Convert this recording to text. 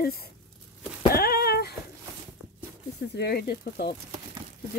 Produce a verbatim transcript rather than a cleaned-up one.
Ah, this is very difficult to do.